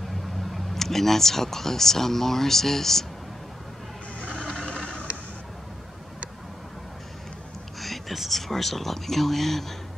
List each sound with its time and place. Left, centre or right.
0.5 s speech: centre
4.4 s a sound: centre
7.8 s whispering: centre
8.3 s speech: centre